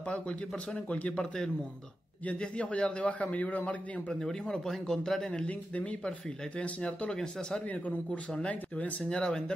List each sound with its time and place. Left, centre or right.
0.0 s a man's voice: left
1.2 s a man's voice: centre
2.2 s a man's voice: left
4.1 s a man's voice: centre
5.5 s a man's voice: left; by 7.6 s centre
7.6 s a man's voice: left